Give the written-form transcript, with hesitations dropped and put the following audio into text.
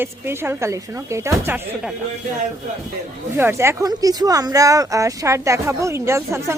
Special collection. ওকে, এটাও 400 টাকা। Viewers, এখন কিছু আমরা শার্ট দেখাবো ইন্ডিয়ান স্যামসাং।